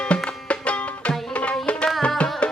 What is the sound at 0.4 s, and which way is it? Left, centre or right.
Music, left.